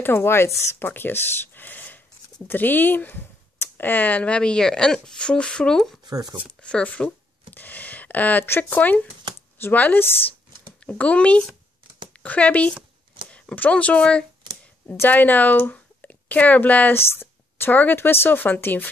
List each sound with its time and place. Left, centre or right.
0.0 s speech: left; by 5.8 s centre
6.0 s speech: right
6.6 s speech: centre
15.0 s speech: left
17.1 s speech: left